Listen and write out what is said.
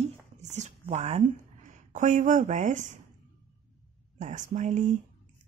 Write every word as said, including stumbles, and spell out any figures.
This is one. Quaver rest, like a smiley.